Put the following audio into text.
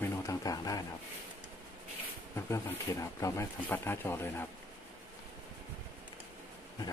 เมนูต่างๆได้นะครับ เพื่อนๆสังเกตนะครับ เราไม่สัมผัสหน้าจอเลยนะครับ